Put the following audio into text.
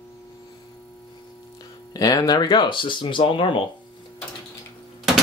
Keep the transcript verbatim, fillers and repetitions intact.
And there we go, system's all normal.